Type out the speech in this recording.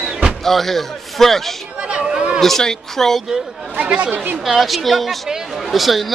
Out here, fresh. This ain't Kroger. This ain't Pascal's. This ain't.